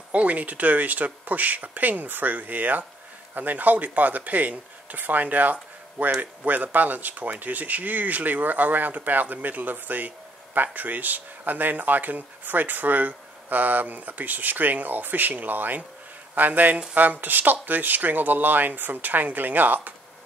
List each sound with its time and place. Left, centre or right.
0.1 s speech: right